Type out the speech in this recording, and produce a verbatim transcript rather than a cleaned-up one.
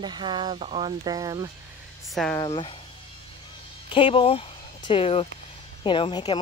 To have on them some cable to, you know, make it